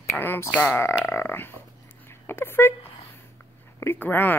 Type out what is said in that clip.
Gangnam Style. What the freak? What are you growling?